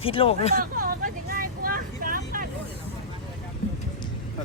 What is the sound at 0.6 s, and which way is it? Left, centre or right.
Vehicle, right.